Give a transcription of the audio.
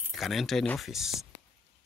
I can enter any office.